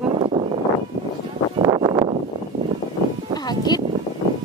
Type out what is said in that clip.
हाँ, गिर।